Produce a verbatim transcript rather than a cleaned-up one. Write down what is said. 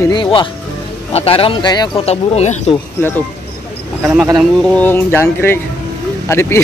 Ini wah, Mataram kayaknya kota burung ya. Tuh, lihat tuh. Makanan-makanan burung, jangkrik, ada.